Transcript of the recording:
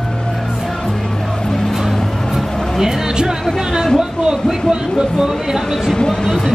Yeah, that's right. We're going to have one more quick one before we have a tip one.